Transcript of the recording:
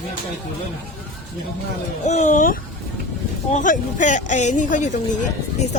โอ้ อ๋อเขาแพไอ้นี่เขาอยู่ตรงนี้รีส